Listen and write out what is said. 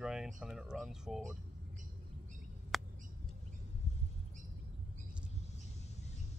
Green, and then it runs forward.